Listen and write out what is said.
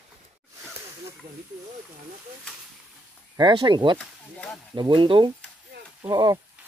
Hese kuat. Udah buntung. Oh.